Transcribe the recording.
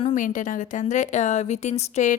Maintain ಆಗುತ್ತೆ. ಅಂದರೆ within state.